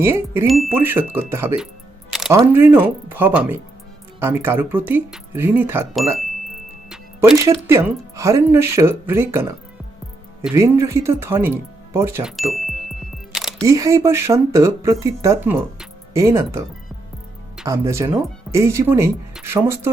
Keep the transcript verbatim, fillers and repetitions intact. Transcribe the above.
নিয়ে ঋণ পরিশোধ করতে হবে। অনঋণ ভবামি, আমি কারো প্রতি ঋণী থাকব না। পরিসত্যং হরণ্যস্য রেকন, ঋণরহিত ধনই পর্যাপ্ত। ইহৈব সন্ত প্রতি তৎম এনত, আমরা যেন এই জীবনেই সমস্ত।